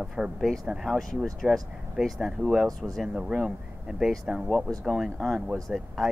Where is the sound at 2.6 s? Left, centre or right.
Centre.